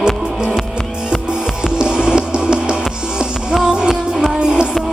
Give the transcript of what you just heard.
ของยังไม่ผสม